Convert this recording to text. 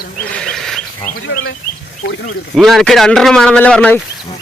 ഇനി എനിക്ക് രണ്ടെണ്ണം വേണമെന്നല്ലേ പറഞ്ഞത്?